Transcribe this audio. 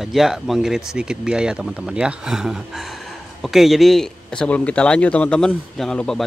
Saja mengirit sedikit biaya teman-teman ya. Oke, jadi sebelum kita lanjut teman-teman, jangan lupa